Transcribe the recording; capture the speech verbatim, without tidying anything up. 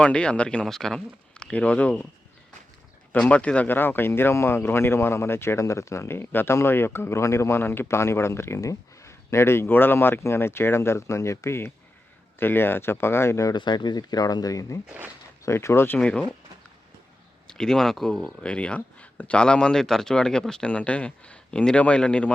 అండి, అందరికీ నమస్కారం. ఈరోజు పెంబర్తి దగ్గర ఒక ఇందిరమ్మ గృహ నిర్మాణం అనేది చేయడం జరుగుతుందండి. గతంలో ఈ యొక్క గృహ నిర్మాణానికి ప్లాన్ ఇవ్వడం జరిగింది. నేడు ఈ గోడల మార్కింగ్ అనేది చేయడం జరుగుతుందని చెప్పి తెలియ చెప్పగా నేడు సైట్ విజిట్కి రావడం జరిగింది. సో ఇది చూడవచ్చు మీరు, ఇది మనకు ఏరియా. చాలామంది తరచుగా అడిగే ప్రశ్న ఏంటంటే ఇందిరమ్మ ఇళ్ళ నిర్మాణం.